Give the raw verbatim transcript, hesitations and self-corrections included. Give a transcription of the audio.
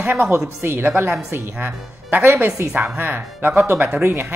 ให้มา หกสิบสี่ แล้วก็แรม สี่ ฮะ แต่ก็ยังเป็น สี่สามห้า แล้วก็ตัวแบตเตอรี่เนี่ย